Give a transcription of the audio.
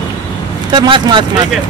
Sir mask mask mask.